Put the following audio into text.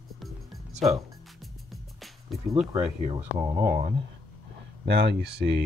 So if you look right here, what's going on now, you see